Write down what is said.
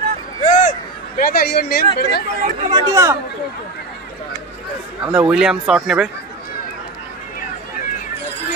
Brother, your name, brother? আমাদের William shot নেবে।